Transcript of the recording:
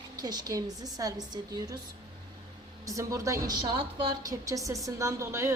Keşkeğimizi servis ediyoruz. Bizim burada inşaat var. Kepçe sesinden dolayı.